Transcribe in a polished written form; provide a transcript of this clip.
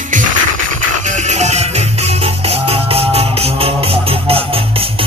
Untuk Pak Bukan.